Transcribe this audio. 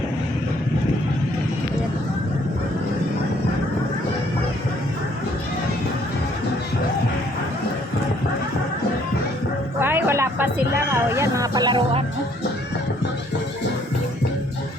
Ayan. Ay, wala pa sila. Oh, yan, mga palaruan. Oh.